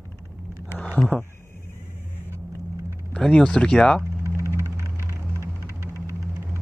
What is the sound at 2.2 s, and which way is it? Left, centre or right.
Vehicle, right.